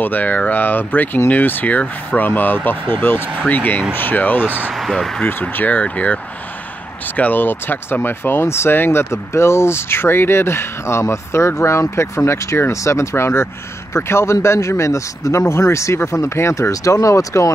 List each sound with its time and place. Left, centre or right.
0.0 s speech: left
4.7 s speech: centre
5.2 s speech: left
7.2 s speech: left